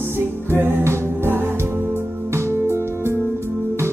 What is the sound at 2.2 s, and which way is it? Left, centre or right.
Music, right.